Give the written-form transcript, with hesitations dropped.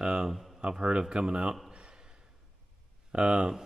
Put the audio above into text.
I've heard of coming out.